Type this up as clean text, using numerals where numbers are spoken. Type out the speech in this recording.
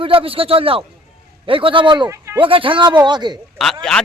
BDO অফিসকে চল যাও, এই কথা বললো। ওকে ঠেঙাবো আগে। আজ।